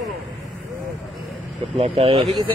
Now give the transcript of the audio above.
Ke belakang.